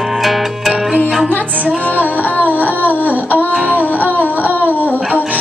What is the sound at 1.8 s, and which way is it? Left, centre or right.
Music, right.